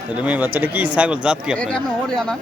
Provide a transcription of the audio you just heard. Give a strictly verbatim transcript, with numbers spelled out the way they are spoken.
এটা মেয়ে বাচ্চাটা কি ছাগল জাত কি আপনার? এটা আপনার হরিয়ানা।